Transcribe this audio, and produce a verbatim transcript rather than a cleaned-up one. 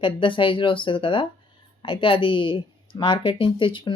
పెద్ద సైజులో వస్తుంది కదా. అయితే అది మార్కెట్ నుంచి తెచ్చుకున్న.